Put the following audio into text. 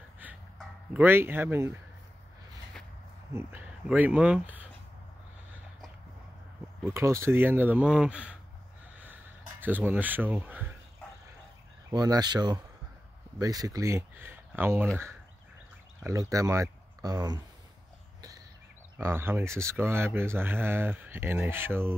Great, having great month. We're close to the end of the month. Just want to show, well, not show. Basically, I looked at my how many subscribers I have, and it shows.